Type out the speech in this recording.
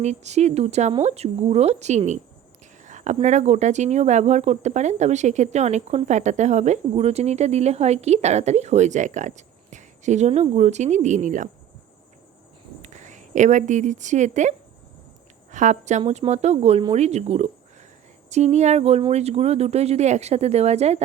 নিচ্ছি 2 চামচ গুঁড়ো চিনি। আপনারা গোটা চিনিও ব্যবহার করতে পারেন, তবে সেক্ষেত্রে অনেকক্ষণ ফেটাতে হবে। গুঁড়ো চিনিটা দিলে হয় কি তাড়াতাড়ি হয়ে যায় কাজ, সেই জন্য গুঁড়ো চিনি দিয়ে নিলাম। এবার দিয়ে দিচ্ছি এতে হাফ চামচ মতো গোলমরিচ গুঁড়ো। চিনি আর গোলমরিচ গুঁড়ো দুটোই যদি একসাথে দেওয়া যায়।